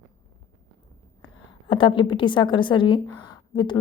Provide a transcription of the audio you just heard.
आता आपली पिठी साखर सर्व वितळून.